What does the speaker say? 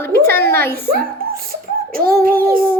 Bir tane daha gitsin. Bu Sprout çok Oo.